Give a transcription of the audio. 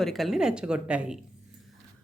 కోరికల్ని రెచ్చగొట్టాయి.